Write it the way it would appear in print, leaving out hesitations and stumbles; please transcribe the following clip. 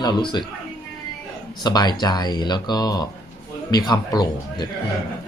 เรารู้สึก สบายใจแล้วก็ มีความโปร่งเกิดขึ้น